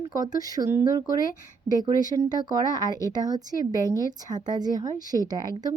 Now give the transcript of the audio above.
কত সুন্দর করে ডেকোরেশনটা করা। আর এটা হচ্ছে ব্যাঙের ছাতা যে হয় সেইটা একদম।